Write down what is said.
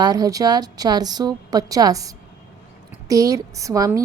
12,450. 13 Swami.